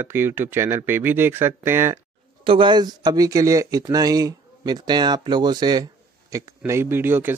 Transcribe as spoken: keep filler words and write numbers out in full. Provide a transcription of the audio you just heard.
के YouTube channel पे भी देख सकते हैं। तो गाइज़ अभी के लिए इतना ही, मिलते हैं आप लोगों से एक नई वीडियो के।